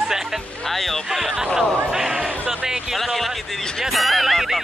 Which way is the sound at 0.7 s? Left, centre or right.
Centre.